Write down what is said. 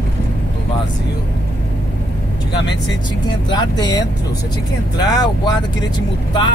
Tô vazio. Antigamente você tinha que entrar dentro. Você tinha que entrar, o guarda queria te multar.